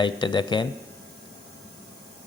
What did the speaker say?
লাইটটা দেখেন।